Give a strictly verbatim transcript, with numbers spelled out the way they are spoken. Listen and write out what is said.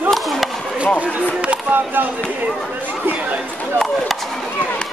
Come on.